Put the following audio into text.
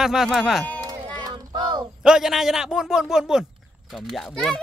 ស្មើស្មើស្មើអឺយ៉ាងណាយ៉ាងណា4 4 4 4ចំយ៉ា4។